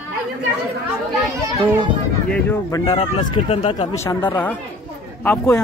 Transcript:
तो ये जो भंडारा प्लस कीर्तन था काफ़ी शानदार रहा। आपको यहाँ।